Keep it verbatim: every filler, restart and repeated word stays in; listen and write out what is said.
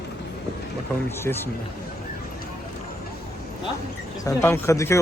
Bakalım içeceğiz şimdi. Sen tam Kadıköy.